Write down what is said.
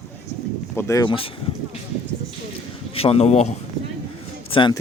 Подивимось, що нового в центрі.